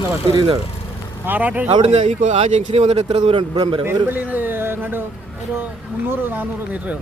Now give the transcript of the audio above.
തിരിയുന്നത്. ആറാട്ട്. അവിടുന്ന് ആ ജംഗ്ഷനിൽ വന്നിട്ട് എത്ര ദൂരം ഇവിടം വരെ? ഒരു എങ്ങാണ്ട് ഒരു 300-400 മീറ്ററേ.